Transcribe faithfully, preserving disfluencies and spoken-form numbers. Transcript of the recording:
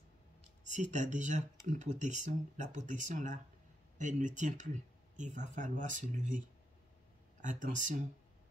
Si tu as déjà une protection, la protection là, elle ne tient plus. Il va falloir se lever. Attention.